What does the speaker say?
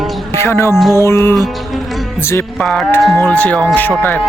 এখানে মূল যে পার্ট, মূল যে অংশটা।